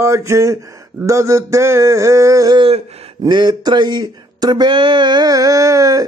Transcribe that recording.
ददते नेत्रै त्रिवे।